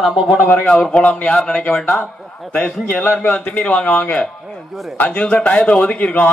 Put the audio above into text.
நம்ம போன பிறகு அவர் போலாம்னு யாரும் நினைக்க வேண்டாம். தயவு செஞ்சு எல்லாருமே வந்து திருநீர் வாங்க வாங்க. 5 நிமிஷம் டயத்தை ஒதுக்கி இருக்கோம்.